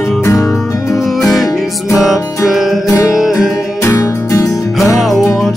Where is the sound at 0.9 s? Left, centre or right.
Centre.